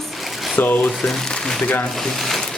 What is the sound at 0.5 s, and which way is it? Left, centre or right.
Speech, left.